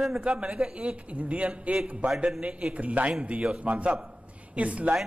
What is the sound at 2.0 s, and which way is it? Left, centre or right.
Speech, centre.